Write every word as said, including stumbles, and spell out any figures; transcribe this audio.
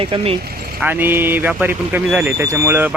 कमी आणि व्यापारी पण कमी झाले, त्याच्यामुळं.